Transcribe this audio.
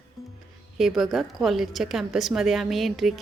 हे बघा, कॉलेजच्या कॅम्पसमध्ये आम्ही एंट्री.